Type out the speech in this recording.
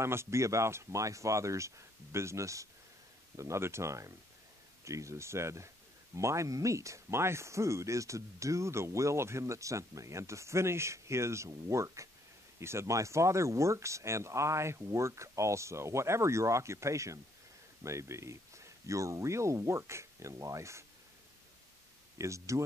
I must be about my Father's business. And another time, Jesus said, my meat, my food, is to do the will of him that sent me and to finish his work. He said, my Father works and I work also. Whatever your occupation may be, your real work in life is doing